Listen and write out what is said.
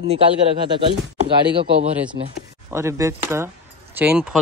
निकाल के रखा था कल, गाड़ी का कवर है इसमें। और ये बैग का चेन फॉल।